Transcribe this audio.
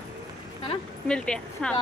है ना? मिलते हैं। हाँ।